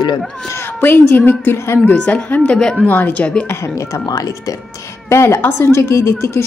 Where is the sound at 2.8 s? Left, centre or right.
Left.